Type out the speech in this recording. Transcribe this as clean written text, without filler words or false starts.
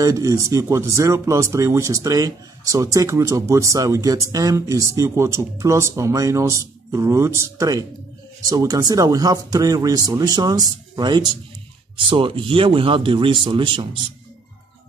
Is equal to 0 plus 3, which is 3. So take root of both sides, we get m is equal to plus or minus root 3. So we can see that we have three real solutions, right? So here we have the real solutions.